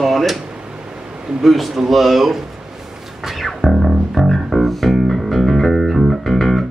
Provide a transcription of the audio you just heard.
On it. Can boost the low.